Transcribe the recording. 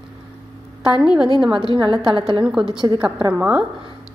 தண்ணி வந்து இந்த மாதிரி நல்லா தள தளன்னு கொதிச்சதுக்கப்புறமா.